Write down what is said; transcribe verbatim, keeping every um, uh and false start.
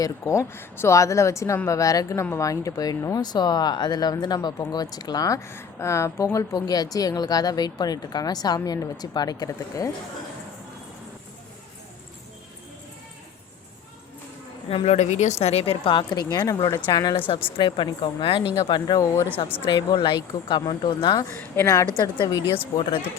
இருக்கும். ஸோ அதில் வச்சு நம்ம விறகு நம்ம வாங்கிட்டு போயிடணும். ஸோ அதில் வந்து நம்ம பொங்க வச்சுக்கலாம். பொங்கல் பொங்கியாச்சு. எங்களுக்காக தான் வெயிட் பண்ணிகிட்ருக்காங்க சாமியாண்டு வச்சு படைக்கிறதுக்கு. நம்மளோட வீடியோஸ் நிறைய பேர் பார்க்குறீங்க. நம்மளோட சேனலை சப்ஸ்கிரைப் பண்ணிக்கோங்க. நீங்கள் பண்ணுற ஒவ்வொரு சப்ஸ்கிரைபும் லைக்கும் கமெண்ட்டும் தான் ஏன்னா அடுத்தடுத்த வீடியோஸ் போடுறதுக்கு.